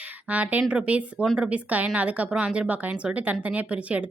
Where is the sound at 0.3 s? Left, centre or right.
Right.